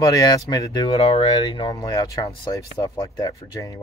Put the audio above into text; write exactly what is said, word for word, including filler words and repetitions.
Somebody asked me to do it already. Normally I try and save stuff like that for January.